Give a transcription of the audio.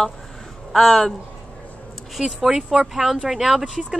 She's 44 pounds right now, but she's going